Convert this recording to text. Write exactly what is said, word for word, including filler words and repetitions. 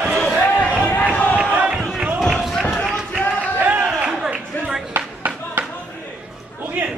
Go again.